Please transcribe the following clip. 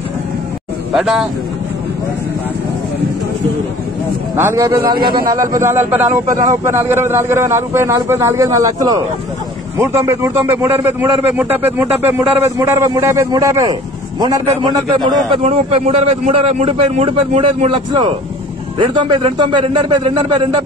4 50 4 50 4 40 4 40 4 30 4 20 4 20 4 30 4 5 4 లక్షలు. 3 90 3 90 3 60 3 60 3 70 3 70 3 60 3 60 3 50 3 40 3 40 3 30 3 30 3 60 3 60 3 30 3 10 3 5 3 లక్షలు. 2 90 2 90 2 60 2 80 2.